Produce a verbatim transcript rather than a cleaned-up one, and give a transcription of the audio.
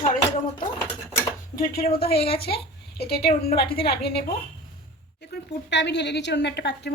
ঝরো ঝরো মতো, ঝুরঝুরে মতো হয়ে গেছে। এটা এটা অন্য বাটিতে নামিয়ে নেব। দেখুন, পুরটা আমি ঢেলে নিচ্ছি অন্য একটা পাত্রের।